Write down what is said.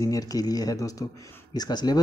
Engineer के लिए है दोस्तों। इसका सिलेबस।